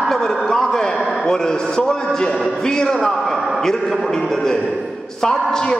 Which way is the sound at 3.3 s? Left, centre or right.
Centre.